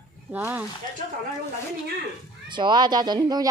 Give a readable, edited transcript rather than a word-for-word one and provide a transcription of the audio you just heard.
Los. Xyov cas cov niag ntoo.